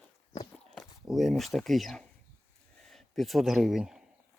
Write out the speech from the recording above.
Леміш такий 500 гривень.